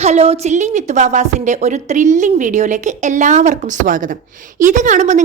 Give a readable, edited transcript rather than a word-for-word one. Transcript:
Hello, chilling വിത്ത് വാവാസിന്റെ ഒരു thrilling വീഡിയോയിലേക്ക് എല്ലാവർക്കും സ്വാഗതം. ഇത് കാണുമ്പോൾ